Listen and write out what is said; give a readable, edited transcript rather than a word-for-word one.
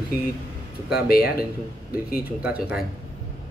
Khi chúng ta bé đến khi chúng ta trưởng thành.